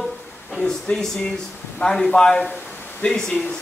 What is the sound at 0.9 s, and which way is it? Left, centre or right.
Speech, left.